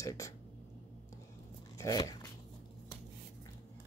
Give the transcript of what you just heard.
Okay.